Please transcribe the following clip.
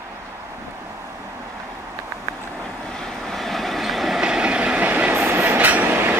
(no speech)